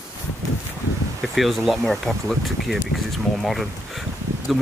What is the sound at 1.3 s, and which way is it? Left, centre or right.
Speech, centre.